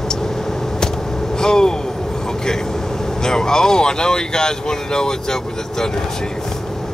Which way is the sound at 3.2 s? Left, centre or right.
Centre.